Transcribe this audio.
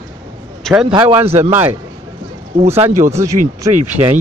全台湾省卖539资讯最便宜。